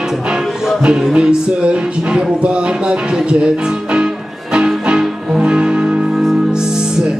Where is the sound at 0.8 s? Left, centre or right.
Centre.